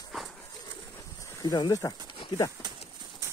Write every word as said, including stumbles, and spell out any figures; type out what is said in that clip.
Quita, ¿dónde está? Quita.